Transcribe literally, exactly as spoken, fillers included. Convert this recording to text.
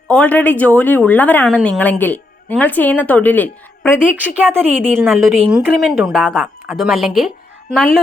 Already ജോലി ഉള്ളവരാണ് നിങ്ങളെങ്കിൽ നിങ്ങൾ ചെയ്യുന്ന തൊഴിലിൽ പ്രതീക്ഷിക്കാത്ത രീതിയിൽ നല്ലൊരു ഇൻക്രിമെന്റ് ഉണ്ടാകാം. അതുമല്ലെങ്കിൽ നല്ലൊരു.